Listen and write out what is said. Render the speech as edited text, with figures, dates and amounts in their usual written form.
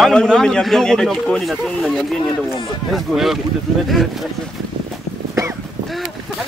Mwalimu ameniambia niende jikoni na tena unaniambia niende warm up. Let's go. Wewe kuja.